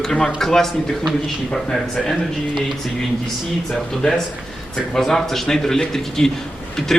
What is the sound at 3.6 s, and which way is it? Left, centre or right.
Speech, centre.